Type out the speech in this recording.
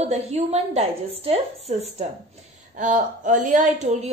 The human digestive system. Earlier I told you